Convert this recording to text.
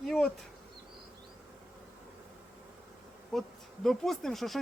І от допустимо, що щось.